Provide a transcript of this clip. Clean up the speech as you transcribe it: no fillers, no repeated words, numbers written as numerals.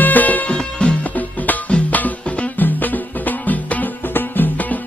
(no speech)